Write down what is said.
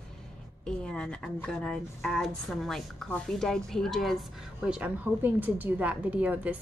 And I'm gonna add some like coffee dyed pages, which I'm hoping to do that video this